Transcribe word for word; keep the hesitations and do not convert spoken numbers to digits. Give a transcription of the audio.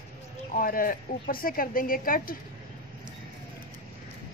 और ऊपर से कर देंगे कट।